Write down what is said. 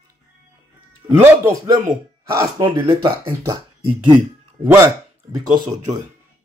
Lord of Lemon house no dey let her enter again. Why? Because of Joy.